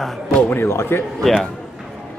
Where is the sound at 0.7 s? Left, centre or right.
Left.